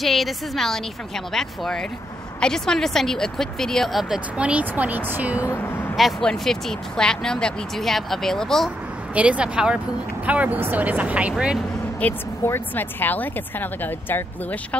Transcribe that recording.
Jay, this is Melanie from Camelback Ford. I just wanted to send you a quick video of the 2022 F-150 Platinum that we do have available. It is a PowerBoost, so it is a hybrid. It's quartz metallic. It's kind of like a dark bluish color.